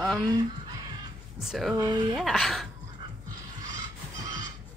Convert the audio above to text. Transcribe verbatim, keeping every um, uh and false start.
Um, so yeah.